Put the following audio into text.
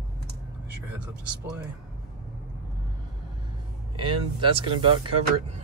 There's your heads-up display. And that's going to about cover it.